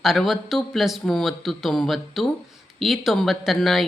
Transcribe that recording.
60 plus 30 90. ಈ 90ನ್ನು.